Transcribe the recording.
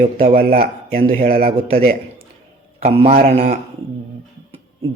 ಉಪಯುಕ್ತವಲ್ಲ ಎಂದು ಹೇಳಲಾಗುತ್ತದೆ. ಕಮ್ಮಾರನ.